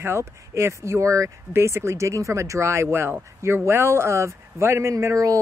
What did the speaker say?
Help if you're basically digging from a dry well. Your well of vitamin, mineral,